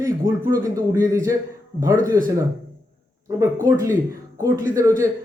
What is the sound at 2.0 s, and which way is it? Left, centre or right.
Speech, right.